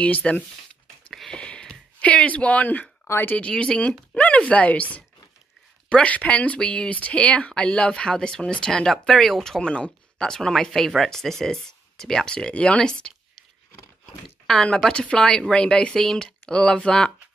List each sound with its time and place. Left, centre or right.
0.0 s speech: left
1.3 s a sound: centre
3.1 s speech: left
3.3 s speech: centre
9.6 s speech: centre
14.5 s speech: centre